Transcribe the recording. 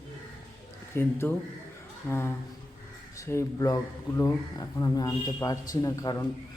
কিন্তু সেই ব্লগগুলো এখন আমি আনতে পারছি না, কারণ।